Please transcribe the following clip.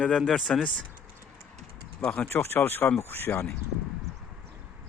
Neden derseniz bakın çok çalışkan bir kuş yani.